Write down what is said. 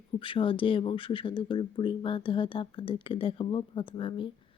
খুব সহজে এবং সুস্বাদু করে পুডিং বানাতে হয় তা আপনাদেরকে দেখাবো। প্রথমে আমি